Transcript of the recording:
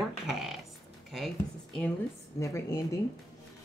Past. Okay, this is endless, never ending.